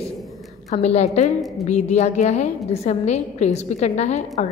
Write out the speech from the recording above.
हमें letter B दिया गया है जिसे हमने ट्रेस भी करना है और।